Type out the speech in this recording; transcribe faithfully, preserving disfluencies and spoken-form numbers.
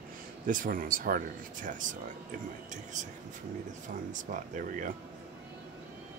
This one was harder to test, so it might take a second for me to find the spot. There we go.